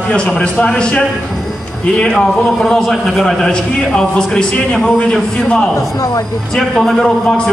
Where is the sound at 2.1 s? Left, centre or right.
Centre.